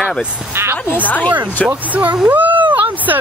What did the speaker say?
Have it. Apple store and bookstore. Woo! I'm so